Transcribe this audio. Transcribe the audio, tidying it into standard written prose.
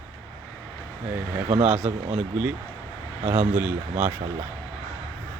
এই এখনও আছে অনেকগুলি, আলহামদুলিল্লাহ, মাশাআল্লাহ।